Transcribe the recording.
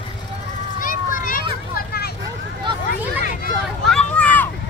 Svi po redu.